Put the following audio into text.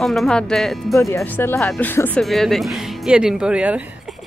Om de hade ett burgarställe här så serverade Edinburgare.